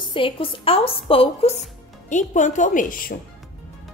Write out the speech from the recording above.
Secos aos poucos, enquanto eu mexo.